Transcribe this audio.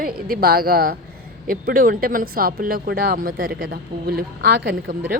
ఇది బాగా ఎప్పుడు ఉంటే మనకు షాపుల్లో కూడా అమ్ముతారు కదా పువ్వులు, ఆ కనకాంబరం.